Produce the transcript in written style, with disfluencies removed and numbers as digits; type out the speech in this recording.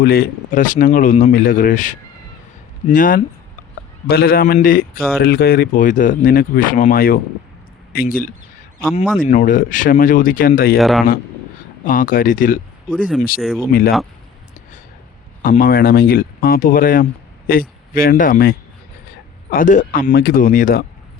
പോലെ പ്രശ്നങ്ങളൊന്നുമില്ല കൃഷ്. ഞാൻ ബലരാമന്റെ കാറിൽ കയറി പോയത് നിനക്ക് വിഷമമായോ? എങ്കിൽ അമ്മ നിന്നോട് ക്ഷമ ചോദിക്കാൻ തയ്യാറാണ്. ആ കാര്യത്തിൽ ഒരു സംശയവുമില്ല. അമ്മ വേണമെങ്കിൽ മാപ്പ് പറയാം. ഏയ് വേണ്ട അമ്മേ, അത് അമ്മയ്ക്ക് തോന്നിയതാ.